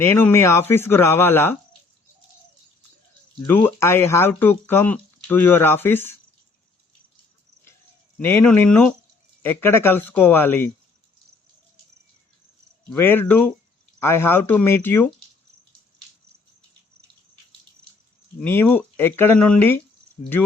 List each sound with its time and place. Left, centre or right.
0.0 s speech: centre
3.4 s speech: centre
8.2 s speech: centre
12.9 s speech: centre
18.4 s speech: centre